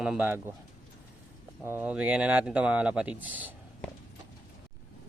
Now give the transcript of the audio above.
Ng bago. O, bigay na natin to mga kalapatids.